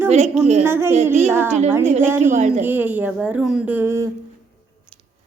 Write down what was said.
புன்னகையில்லா மனிதர் தீயவற்றிலிருந்து விலக்கி வாழ்தல். இங்கே எவருண்டு?